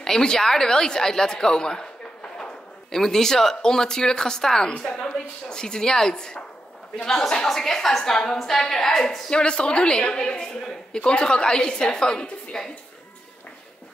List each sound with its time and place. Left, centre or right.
0.0 s a woman's voice: centre
9.3 s a woman's voice: left